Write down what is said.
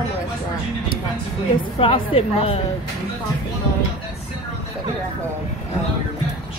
Restaurant. It's Frosted Mug. Frosted Mug. So here I have.